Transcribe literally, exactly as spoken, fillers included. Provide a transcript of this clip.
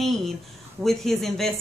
With his investment.